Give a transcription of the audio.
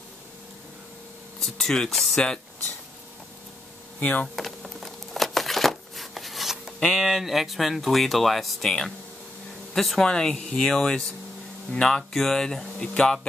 It's a 2 set, you know. And X-Men 3: The Last Stand. This one I hear is not good. It got